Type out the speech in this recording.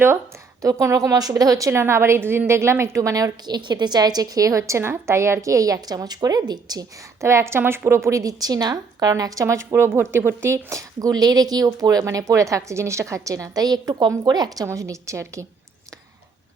তো কোনো রকম অসুবিধা হচ্ছিলো না। আবার এই দুদিন দেখলাম একটু মানে ওর খেতে চাইছে, খেয়ে হচ্ছে না, তাই আর কি এই এক চামচ করে দিচ্ছি। তবে এক চামচ পুরোপুরি দিচ্ছি না, কারণ এক চামচ পুরো ভর্তি ভর্তি গুললেই দেখি ও পড়ে থাকছে, জিনিসটা খাচ্ছে না, তাই একটু কম করে এক চামচ নিচ্ছে আর কি।